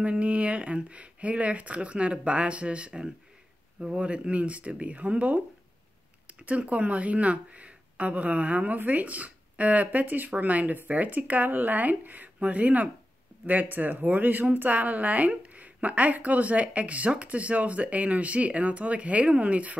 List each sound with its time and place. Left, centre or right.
0.0 s speech: right